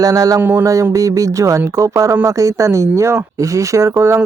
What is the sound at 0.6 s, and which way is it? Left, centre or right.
Speech, right.